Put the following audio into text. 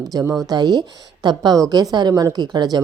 జమ అవుతాయి తప్ప ఒకేసారి మనకు ఇక్కడ జమ.